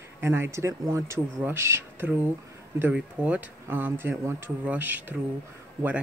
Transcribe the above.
And I didn't want to rush through the report. Didn't want to rush through what I